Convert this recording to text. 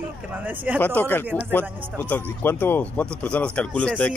Que me decía, todos los viernes del año estamos. ¿Cuántas personas calcula usted?